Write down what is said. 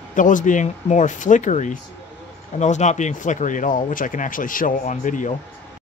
Those being more flickery and those not being flickery at all, which I can actually show on video.